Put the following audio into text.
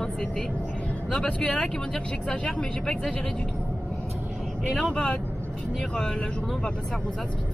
C'était. Non, parce qu'il y en a qui vont dire que j'exagère, mais j'ai pas exagéré du tout. Et là, on va finir la journée, on va passer à Rosas vite.